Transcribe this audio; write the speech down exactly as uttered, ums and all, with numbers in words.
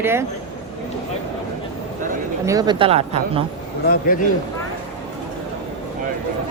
เด้ อันนี้ก็เป็นตลาดผักเนาะ K G.